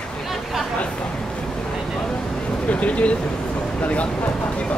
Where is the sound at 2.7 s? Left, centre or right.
Left.